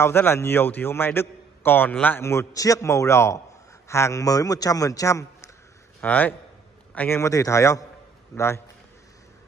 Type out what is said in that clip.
Rất là nhiều thì hôm nay Đức còn lại một chiếc màu đỏ, hàng mới 100%. Đấy, anh em có thể thấy không? Đây.